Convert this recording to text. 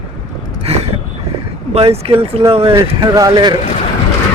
బైసికల్స్లో రాలేరు.